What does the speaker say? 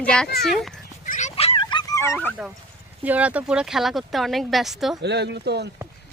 যাচ্ছি। যে ওরা তো পুরো খেলা করতে অনেক ব্যস্ত। এগুলো তো।